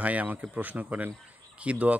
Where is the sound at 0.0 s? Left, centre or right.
Right.